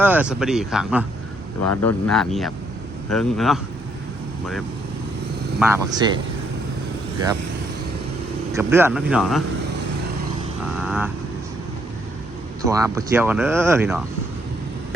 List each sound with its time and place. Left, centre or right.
0.0 s speech: centre
1.7 s speech: left
2.0 s speech: centre
5.5 s speech: centre
8.5 s speech: centre
10.8 s vehicle: centre
12.6 s speech: centre